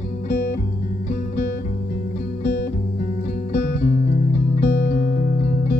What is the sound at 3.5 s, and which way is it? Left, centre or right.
Music, left.